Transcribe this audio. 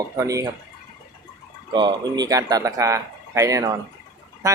เท่านี้ครับ ก็ไม่มีการตัดราคาใครแน่นอน